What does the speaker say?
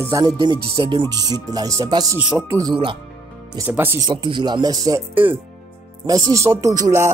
années 2017-2018, là. Je ne sais pas s'ils sont toujours là. Je ne sais pas s'ils sont toujours là, mais c'est eux. Mais s'ils sont toujours là,